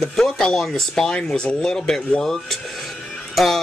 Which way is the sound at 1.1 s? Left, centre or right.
Left.